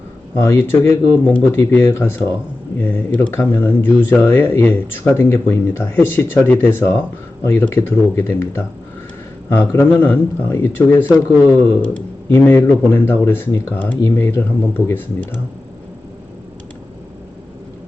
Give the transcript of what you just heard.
이쪽에 그 MongoDB에 가서 예, 이렇게 하면은 유저에 예, 추가된 게 보입니다. hash 처리돼서 이렇게 들어오게 됩니다. 아, 그러면은 이쪽에서 그 이메일로 보낸다고 그랬으니까 이메일을 한번 보겠습니다.